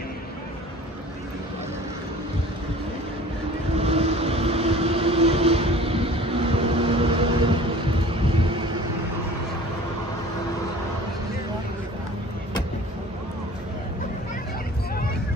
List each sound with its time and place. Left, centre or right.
3.8 s vehicle: centre